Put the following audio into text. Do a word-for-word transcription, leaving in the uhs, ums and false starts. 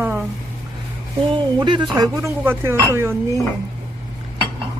오, 올해도 잘 고른 것 같아요, 저희 언니.